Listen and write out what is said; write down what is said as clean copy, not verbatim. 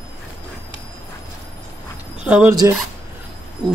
બરાબર છે.